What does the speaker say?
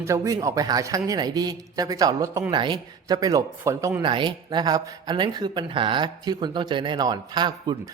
จะวิ่งออกไปหาช่างที่ไหนดี จะไปจอดรถตรงไหน จะไปหลบฝนตรงไหนนะครับ อันนั้นคือปัญหาที่คุณต้องเจอแน่นอน ถ้าคุณ